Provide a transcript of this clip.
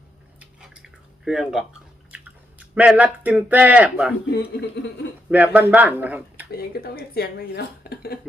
เรื่องก็แม่รัดกินแซ่บอ่ะ แบบบ้านๆนะครับ เป็นยังก็ต้องเรียกเสียงมาอีกแล้ว